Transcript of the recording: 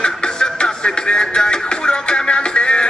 Receta secreta y juro que me altera.